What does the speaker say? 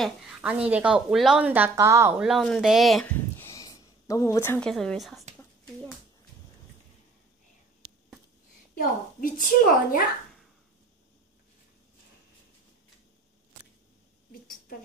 아니, 내가 올라오는데 아까 올라오는데 너무 못 참겠어 이걸 샀어. 야, 미친 거 아니야? 미쳤다.